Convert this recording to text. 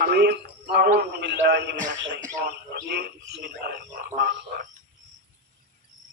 আমিন। আউযু বিল্লাহি মিনাশ শাইতানির রাজিম। বিসমিল্লাহির রহমানির রহিম।